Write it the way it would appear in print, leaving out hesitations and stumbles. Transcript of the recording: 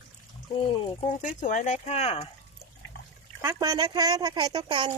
นี่กุ้งสวยๆเลยค่ะ ทักมานะคะ ถ้าใครต้องการ